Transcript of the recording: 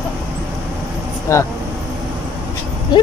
Ah.